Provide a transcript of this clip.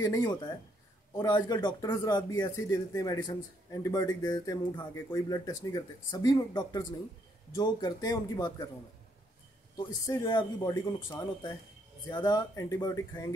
ये नहीं होता है। और आजकल डॉक्टर हजरात भी ऐसे ही दे देते हैं मेडिसिन, एंटीबायोटिक दे देते हैं मुंह उठा के, कोई ब्लड टेस्ट नहीं करते। सभी डॉक्टर्स नहीं, जो करते हैं उनकी बात कर रहा हूँ मैं। तो इससे जो है आपकी बॉडी को नुकसान होता है। ज़्यादा एंटीबायोटिक खाएंगे।